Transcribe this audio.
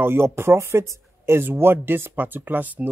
Your profit is what this particular snow.